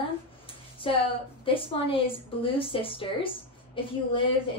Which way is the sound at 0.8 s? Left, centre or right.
Centre.